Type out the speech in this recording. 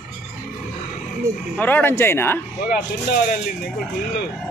Road ಅಂಚೈನಾ? ತುಂಡವರಲ್ಲಿ full.